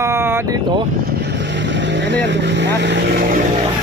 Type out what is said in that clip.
Dito. Ano yan? Ha?